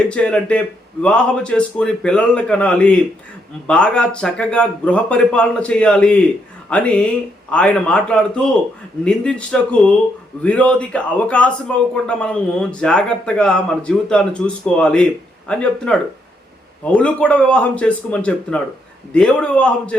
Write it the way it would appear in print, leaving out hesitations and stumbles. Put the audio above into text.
చేయాలంటే వివాహము చేసుకుని పిల్లల్ని కనాలి, బాగా చక్కగా గృహ పరిపాలన చేయాలి అని ఆయన మాట్లాడుతూ నిందించుటకు విరోధికి అవకాశం అవ్వకుండా మనము జాగ్రత్తగా మన జీవితాన్ని చూసుకోవాలి అని చెప్తున్నాడు. పౌలు కూడా వివాహం చేసుకోమని చెప్తున్నాడు. దేవుడు వివాహం.